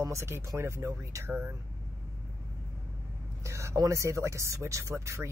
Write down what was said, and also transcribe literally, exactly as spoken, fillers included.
Almost like a point of no return. I wanna say that like a switch flipped for you.